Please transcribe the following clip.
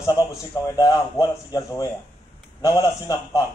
Sababu si kawaida yangu wala sijazoea na wala sina mpango.